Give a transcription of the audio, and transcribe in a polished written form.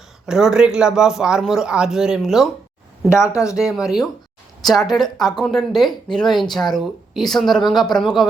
Rotary club of Armoor ఆధ్వర్యంలో doctors day మరియు chartered accountant day నిర్వహించారు. ఈ సందర్భంగా ప్రముఖ